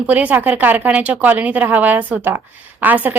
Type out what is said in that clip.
साखर कारखान्याच्या कॉलनीत राहावयास होता. आज सकाळी.